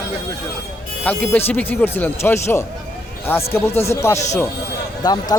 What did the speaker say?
কালকে বেশি বিক্রি করছিলেন 600, আজকে বলতেছে 500 দাম। কাল।